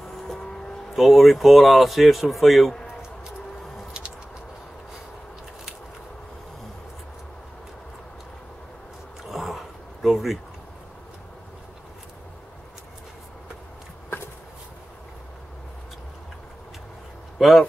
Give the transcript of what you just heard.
Don't worry, Paul, I'll save some for you. Ah, lovely. Well,